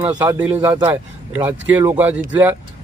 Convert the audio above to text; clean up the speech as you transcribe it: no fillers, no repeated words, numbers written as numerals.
साथ दिली जात आहे. राजकीय लोक इथल्या.